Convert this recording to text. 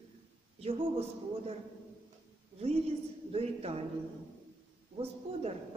Його господар вивіз до Італії. Господар.